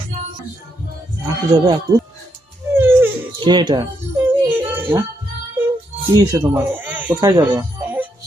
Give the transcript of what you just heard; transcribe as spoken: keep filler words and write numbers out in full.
আকু যাবে? আকু কে এটা? হ্যাঁ, কি হয়েছে তোমার? কোথায় যাবা?